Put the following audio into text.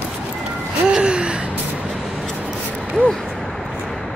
Whew.